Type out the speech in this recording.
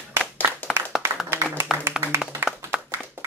ありがとうございました。